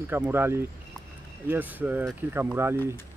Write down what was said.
Kilka murali. Jest kilka murali.